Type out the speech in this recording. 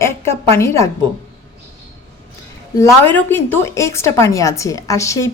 1 cup পানি রাখবো। লাউয়েরও কিন্তু এক্সট্রা পানি আছে, আর সেই